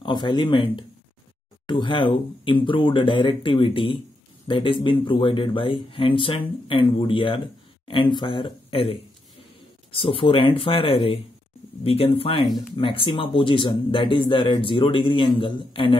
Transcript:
Of element to have improved directivity that has been provided by Hansen and Woodyard endfire array. So for endfire array, we can find maxima position that is there at 0 degree angle and